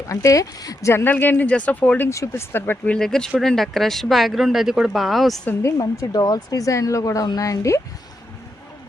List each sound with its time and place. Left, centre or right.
0.1 s speech: left
0.9 s speech: left
2.0 s speech: left
2.9 s speech: centre
5.7 s speech: left